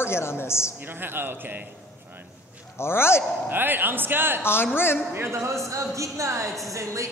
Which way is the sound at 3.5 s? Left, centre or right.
Right.